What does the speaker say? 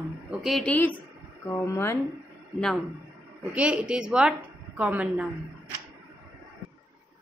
Okay, it is common noun. Okay, it is what? Common noun.